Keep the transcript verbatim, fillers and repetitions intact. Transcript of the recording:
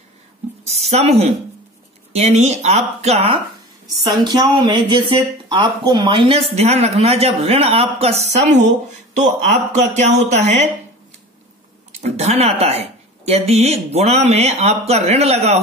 सम हो, यानी आपका संख्याओं में जैसे आपको माइनस ध्यान रखना, जब ऋण आपका सम हो तो आपका क्या होता है, धन आता है। यदि गुणा में आपका ऋण लगा।